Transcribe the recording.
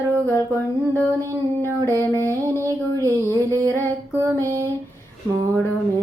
കൊണ്ടു നിന്നുടെ മേനി കുഴിയിലിറക്കുമേ. മൂടുമേ.